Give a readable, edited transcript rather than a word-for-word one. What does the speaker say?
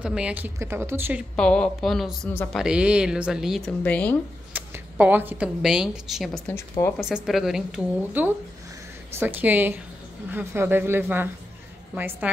Também aqui, porque tava tudo cheio de pó, pó nos aparelhos ali também. Pó aqui também, que tinha bastante pó. Passei aspirador em tudo. Isso aqui o Rafael deve levar mais tarde.